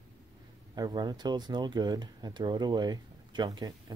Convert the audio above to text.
I run it till it's no good, I throw it away, junk it, and